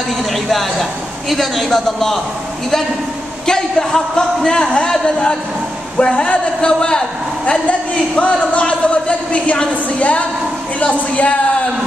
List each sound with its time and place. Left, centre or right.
0.2 s a man's voice: centre
3.4 s speech: centre